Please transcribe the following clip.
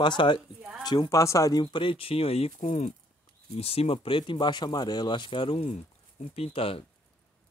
Tinha um passarinho pretinho aí com em cima preto e embaixo amarelo. Acho que era um pinta.